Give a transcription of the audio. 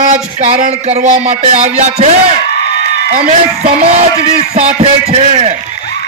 રાજકારણ કરવા માટે આવ્યા છે. અમે સમાજની સાથે છે.